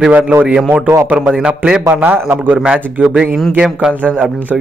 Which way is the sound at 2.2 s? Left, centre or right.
Right.